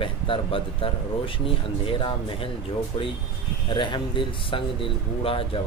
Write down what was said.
बेहतर बदतर, रोशनी अंधेरा, महल झोपड़ी, रहमदिल संग दिल, बूढ़ा जवान।